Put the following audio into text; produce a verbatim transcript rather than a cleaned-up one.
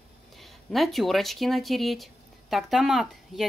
На терочке натереть. Так, томат я